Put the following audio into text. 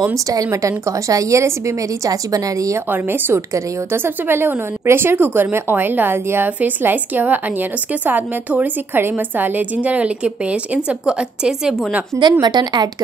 Home style mutton कौशा। ये recipe मेरी चाची बना रही है और मैं शूट कर रही हूँ। तो सबसे पहले उन्होंने प्रेशर कुकर में ऑयल डाल दिया, फिर स्लाइस किया हुआ अनियन, उसके साथ में थोड़ी सी खड़े मसाले, जिंजर गार्लिक के पेस्ट, इन सबको अच्छे से भुना, then mutton add कर।